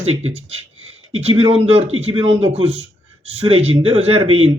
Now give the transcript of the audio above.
Destekledik. 2014-2019 sürecinde Özer Bey'in